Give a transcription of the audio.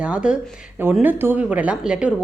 ஏதாவது ஒன்று தூவி விடலாம், இல்லாட்டி ஒரு